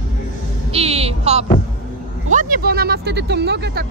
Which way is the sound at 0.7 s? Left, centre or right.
Centre.